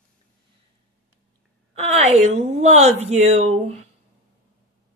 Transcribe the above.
I love you.